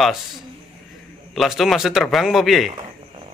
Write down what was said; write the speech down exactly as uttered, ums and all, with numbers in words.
Los. Los tuh maksud terbang apa piye?